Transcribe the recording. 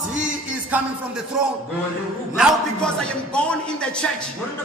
He is coming from the throne. Now because I am born in the church.